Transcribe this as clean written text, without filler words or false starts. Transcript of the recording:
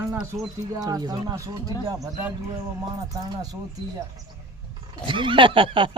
તણના 100 થઈ જા, તણના 100 થઈ જા, બધા જુએ એવો માણસ તણના 100 થઈ જા.